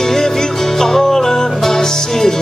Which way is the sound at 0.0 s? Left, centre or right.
Centre.